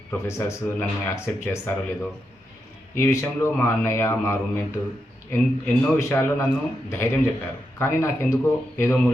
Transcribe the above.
Professors నన్ను accept చేస్తారో లేదో. ఈ విషయంలో మా అన్నయ్య, మా రూమ్మేట్ ఎన్నో విషయాల్లో నన్ను ధైర్యం చెప్పారు. కానీ నాకు ఎందుకో ఏదో.